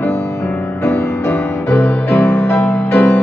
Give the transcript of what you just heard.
(no speech)